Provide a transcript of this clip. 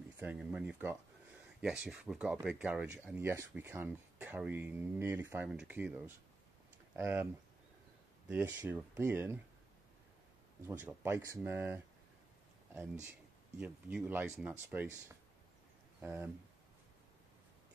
Thing. And when you've got, yes, if we've got a big garage, and yes, we can carry nearly 500 kilos. The issue of being is once you've got bikes in there and you're utilising that space,